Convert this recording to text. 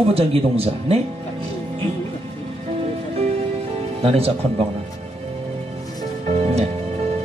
Janggi dongja, ne? Nang·ni jakkon bangna. Ne.